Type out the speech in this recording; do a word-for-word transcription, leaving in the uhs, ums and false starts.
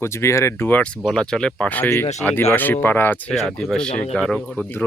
কোচবিহারের ডুয়ার্স বলা চলে। পাশেই আদিবাসী, গারো, আদিবাসী পাড়া আছে, এইসব ক্ষুদ্র আদিবাসী, গারো, জনজাতিতে ভর্তি। ক্ষুদ্র।